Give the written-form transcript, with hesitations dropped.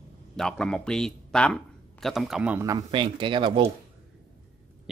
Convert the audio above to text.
Đọt là 1 ly 8, có tổng cộng là 5 phen kể cả đầu bu.